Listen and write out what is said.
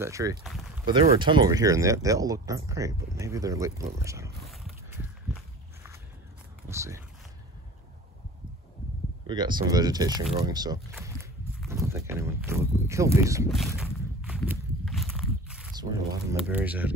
That tree. But there were a ton over here, and they all look not great, but maybe they're late bloomers. I don't know. We'll see. We got some vegetation growing, so I don't think anyone deliberately killed these. That's where a lot of my berries had.